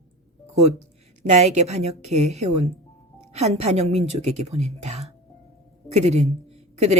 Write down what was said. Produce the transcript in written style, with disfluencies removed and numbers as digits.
곧 나에게 반역해 해온 한 반역 민족에게 보낸다. 그들은 그들의